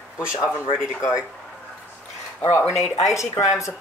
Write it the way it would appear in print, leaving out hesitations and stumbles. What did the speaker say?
Bush oven ready to go. All right, we need 80 grams of